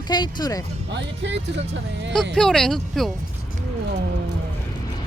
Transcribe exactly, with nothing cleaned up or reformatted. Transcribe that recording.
케이투래. 아, 이게 케이투 전차네. 흑표래, 흑표. 우와.